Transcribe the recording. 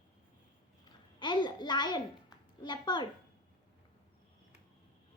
L, lion, leopard.